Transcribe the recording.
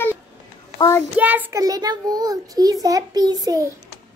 और गैस कर लेना, वो चीज है पी से।